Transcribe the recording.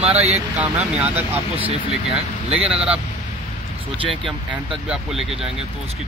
हमारा ये काम है, हम यहाँ तक आपको सेफ लेके आए, लेकिन अगर आप सोचें कि हम एंड तक भी आपको लेके जाएंगे तो उसकी।